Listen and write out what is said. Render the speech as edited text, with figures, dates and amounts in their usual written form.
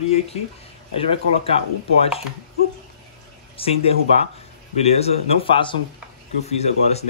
Aqui, a gente vai colocar o pote sem derrubar, beleza? Não façam o que eu fiz agora, sem